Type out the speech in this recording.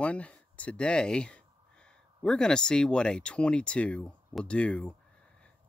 Today, we're going to see what a 22 will do.